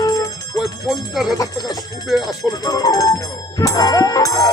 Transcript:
ওই 50,000 টাকা সুদে আসল।